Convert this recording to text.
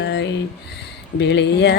ಬಿಳಿಯ.